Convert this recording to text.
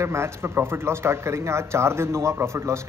Maths में profit loss start करेंगे। आज 4 दिन दूंगा प्रॉफिट लॉस।